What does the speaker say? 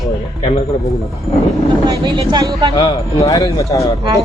Camera कडे बघू नका. पहिले चाय. हा, तुम्ही आयरज चाय.